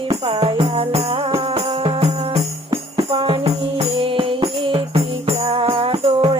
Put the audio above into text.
पायाला, पाणी येई तिच्या.